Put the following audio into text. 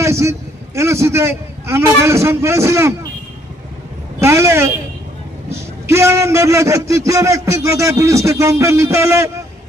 এনওসিতে আমরা কালেকশন করেছিলাম। তাহলে কি এমন ঘটলো যে তৃতীয় ব্যক্তির কথায় পুলিশকে কমপ্লেন নিতে হলো?